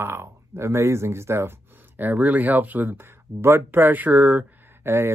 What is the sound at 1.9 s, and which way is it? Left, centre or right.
Speech, right.